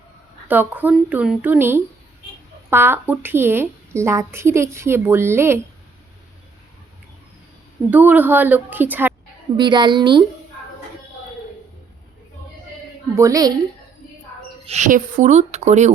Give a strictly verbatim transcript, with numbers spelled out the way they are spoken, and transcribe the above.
তখন টুনটুনি পা উঠিয়ে লাথি দেখিয়ে বললে, দূর হ লক্ষ্মী ছাড়া বিড়ালনি। বলেই সে ফুরুত করে।